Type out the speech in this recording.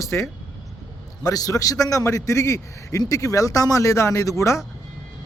వస్తే మరి సురక్షితంగా మరి తిరిగి ఇంటికి వెళ్తామా లేదా అనేది కూడా.